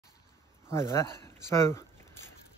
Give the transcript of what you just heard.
Hi there. So